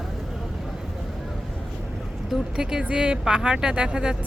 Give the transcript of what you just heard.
দূর থেকে যে পাহাড়টা দেখা যাচ্ছে।